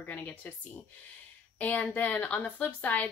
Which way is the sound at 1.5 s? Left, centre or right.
Centre.